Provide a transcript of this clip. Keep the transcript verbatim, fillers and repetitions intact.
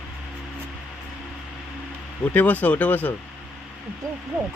উঠে বসো, উঠে বসো।